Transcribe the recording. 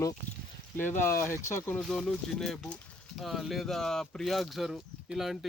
లేదా హెక్సాకొనజోలు, జినేబు లేదా ప్రియాక్సరు ఇలాంటి.